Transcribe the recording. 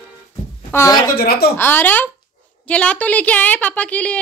और जरा तो आरव जलातो लेके आए पापा के लिए।